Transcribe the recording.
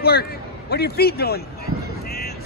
Work. What are your feet doing?